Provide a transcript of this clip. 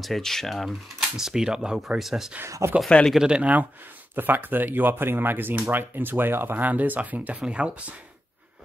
And speed up the whole process. I've got fairly good at it now. The fact that you are putting the magazine right into where your other hand is, I think definitely helps.